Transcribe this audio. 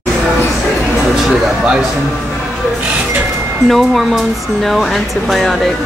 They got bison. No hormones, no antibiotics.